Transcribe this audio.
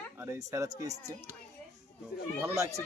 আর এই স্যার আজকে এসছে, তো খুব ভালো লাগছে।